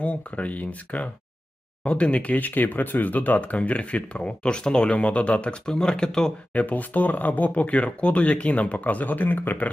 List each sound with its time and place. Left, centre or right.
0.0 s speech: left
6.5 s speech: left